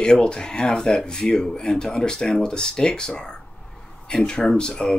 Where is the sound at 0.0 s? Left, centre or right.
Left.